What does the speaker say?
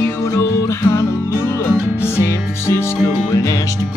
You in old Honolulu, San Francisco, and Ashtabula.